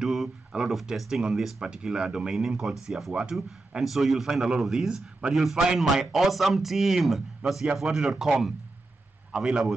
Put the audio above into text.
Do a lot of testing on this particular domain name called Siafu Watu, and so you'll find a lot of these, but you'll find my awesome team, siafuwatu.com, available.